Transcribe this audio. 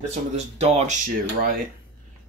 Get some of this dog shit, right?